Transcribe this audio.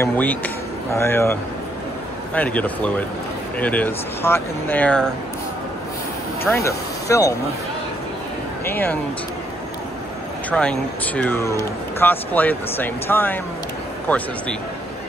I'm weak. I had to get a fluid. It is hot in there. I'm trying to film and trying to cosplay at the same time. Of course, as the